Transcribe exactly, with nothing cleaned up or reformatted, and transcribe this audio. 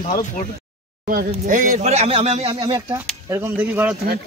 ভালো ফটো। এই এরপরে আমি আমি আমি আমি আমি একটা এরকম দেখি ঘর তুমি।